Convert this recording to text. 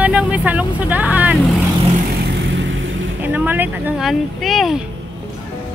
Nang may salong sudaan. Kaya namalit ang ante.